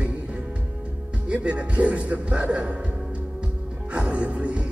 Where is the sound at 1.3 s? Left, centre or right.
Right.